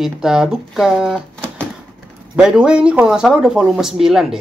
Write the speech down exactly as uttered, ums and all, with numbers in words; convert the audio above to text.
Kita buka. By the way, ini kalau nggak salah udah volume sembilan deh.